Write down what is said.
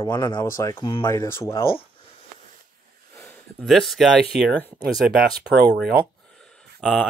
One, and I was like, might as well. This guy here is a Bass Pro reel.